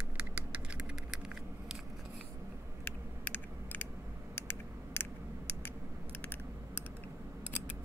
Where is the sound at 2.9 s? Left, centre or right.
Left.